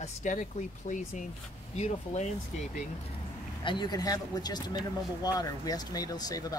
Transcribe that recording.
Aesthetically pleasing, beautiful landscaping, and you can have it with just a minimum of water. We estimate it'll save about